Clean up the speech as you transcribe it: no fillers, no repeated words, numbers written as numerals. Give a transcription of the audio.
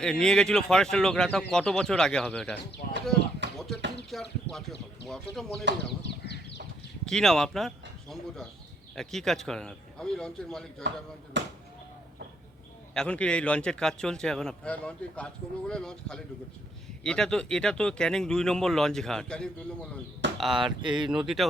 নিয়ে গেছিলো ফরেস্টের লোকরা, তা কত বছর আগে হবে এটা? এটা বছর 3, 4 কি 5 হবে, অতটা মনে নেই আমার। কী নাম আপনার? শম্ভু দাস। কি কাজ করেন আপনি? আমি লঞ্চের মালিক, জয়রাম লঞ্চের মালিক। এখন কি এই লঞ্চের কাজ চলছে এখন আপনার? হ্যাঁ, লঞ্চে কাজ করবো বলে লঞ্চ খালি ঢুকেছে। এটা তো ক্যানিং 2 নম্বর লঞ্চ ঘাট। ক্যানিং 2 নম্বর লঞ্চ। আর এই নদীটা।